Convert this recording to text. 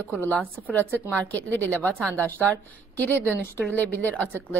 Kurulan sıfır atık marketler ile vatandaşlar geri dönüştürülebilir atıkları